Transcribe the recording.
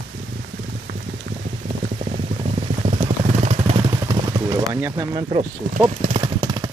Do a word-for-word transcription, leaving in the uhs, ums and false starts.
Kurva anyját, nem ment rosszul. Hopp!